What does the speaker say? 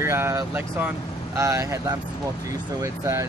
Lexon headlamps as well too, so it's